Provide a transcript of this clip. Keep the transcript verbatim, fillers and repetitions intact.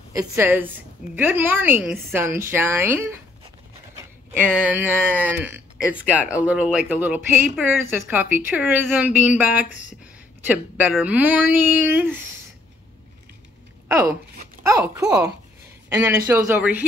It says, "Good morning, sunshine." And then it's got a little, like a little paper. It says coffee tourism, bean box to better mornings. Oh, oh, cool. And then it shows over here.